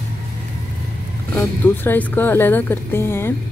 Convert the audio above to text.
अब दूसरा इसका अलहदा करते हैं।